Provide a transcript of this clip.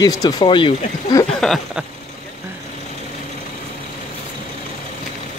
Gift for you.